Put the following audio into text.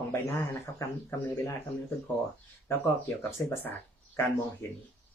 ของใบหน้านะครับกล้ามเนื้อใบหน้ากล้ามเนื้อต้นคอ แล้วก็เกี่ยวกับเส้นประสาทการมองเห็น